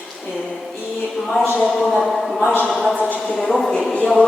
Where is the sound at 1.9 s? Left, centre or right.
Centre.